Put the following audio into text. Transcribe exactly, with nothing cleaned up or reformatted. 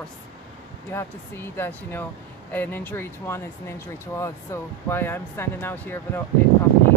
You have to see that, you know, an injury to one is an injury to all. So while I'm standing out here of an